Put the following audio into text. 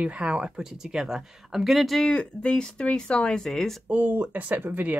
How I put it together. I'm going to do these three sizes all a separate video.